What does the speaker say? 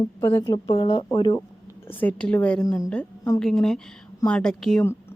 30 ക്ലിപ്പുകൾ ഒരു സെറ്റിൽ വരുന്നുണ്ട്. നമുക്കിങ്ങനെ മടക്കിയും.